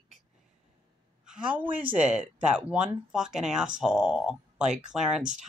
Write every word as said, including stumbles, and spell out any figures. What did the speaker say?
How is it that one fucking asshole like Clarence